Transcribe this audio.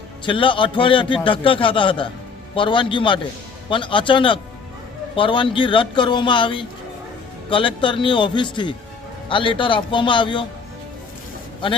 છેલ્લા અઠવાડિયાથી ધક્કા ખાતા હતા પરવાનગી માટે, પણ અચાનક પરવાનગી રદ કરવામાં આવી. કલેક્ટરની ઓફિસથી આ લેટર આપવામાં આવ્યો અને.